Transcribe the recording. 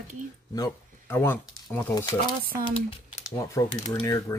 Nope. I want the whole set. Awesome. I want Froakie, Grineer,